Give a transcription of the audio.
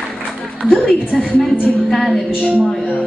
ܕܥܪܝ ܒܬܚܡܢܬܝ ܠܩܠܐ ܒܫܡܥܐ،